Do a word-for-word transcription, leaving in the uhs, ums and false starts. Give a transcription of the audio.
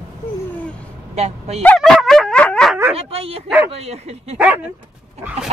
Да, поехали. Да, поехали, поехали.